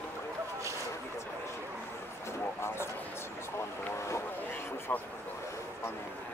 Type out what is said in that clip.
Well, I also can see Splendora. We saw Splendora. I mean,